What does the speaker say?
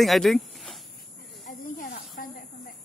Idling. Idling here, not front back, front back.